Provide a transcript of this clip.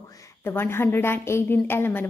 The 118th element.